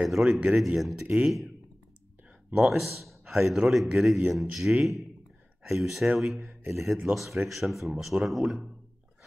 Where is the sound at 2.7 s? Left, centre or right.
Centre.